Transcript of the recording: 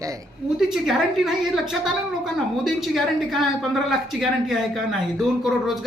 मोदीची गॅरंटी नाही हे लक्षात आलं ना लोकांना. मोदींची गॅरंटी काय आहे? 15 लाखची गॅरंटी आहे का? नाही. 2 करोड रोजगार.